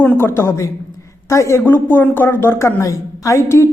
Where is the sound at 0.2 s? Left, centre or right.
Left.